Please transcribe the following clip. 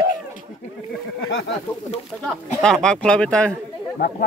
តោះបើកផ្លូវវាទៅ។